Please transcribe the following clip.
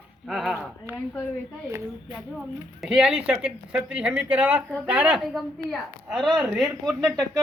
હા. રેનકોટ વેચાય એવું કહેજો અમને. હિયાલી છત્રી હમી કરાવવા તારા. નહીં ગમતી યાર. અરે, રેનકોટ ને ટક્કર.